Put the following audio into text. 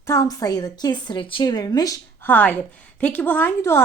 Tam sayılı kesire çevirmiş halim. Peki bu hangi doğal